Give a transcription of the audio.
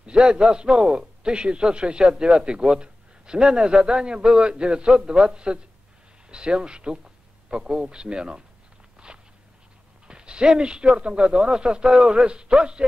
Взять за основу 1969 год, сменное задание было 927 штук упаковок в смену. В 1974 году оно составило уже 107.